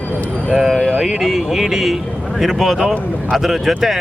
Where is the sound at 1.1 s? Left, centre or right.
Centre.